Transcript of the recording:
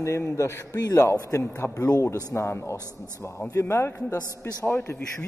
Nehmender Spieler auf dem Tableau des Nahen Ostens war. Und wir merken das bis heute, wie schwierig.